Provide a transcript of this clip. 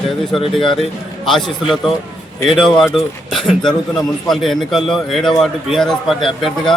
జగదీశ్వర్ రెడ్డి గారి ఆశీస్సులతో 7వ వార్డు జరుగుతున్న మున్సిపాలిటీ ఎన్నికల్లో 7వ ward BRS party అభ్యర్థిగా.